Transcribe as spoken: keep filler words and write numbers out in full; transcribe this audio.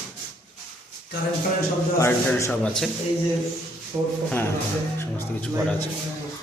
Current ফারেন্ট সব দেওয়া আছে। কারেন্ট টারেন্ট সব আছে। এই যে ফোর। হ্যাঁ হ্যাঁ, সমস্ত কিছু করা আছে।